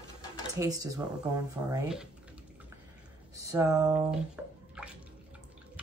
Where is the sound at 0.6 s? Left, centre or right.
Centre.